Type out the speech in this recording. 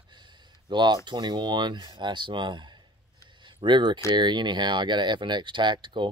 Glock 21. That's my river carry anyhow. I got an FNX Tactical.